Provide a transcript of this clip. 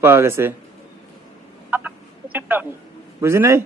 পাওয়া গেছে। বুঝি নাই?